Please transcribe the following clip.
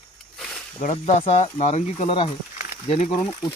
गडद असा नारंगी कलर आहे, जेणेकरून.